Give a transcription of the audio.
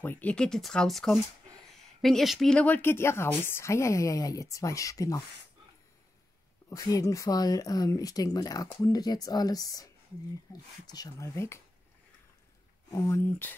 Ruhig. Ihr geht jetzt raus, komm. Wenn ihr spielen wollt, geht ihr raus. Hei, hei, hei, hei, ihr zwei Spinner. Auf jeden Fall, ich denke mal, er erkundet jetzt alles. Nee, jetzt ist er mal weg. Und